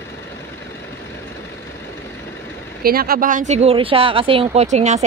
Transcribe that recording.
Kinakabahan siguro siya kasi yung coaching nasa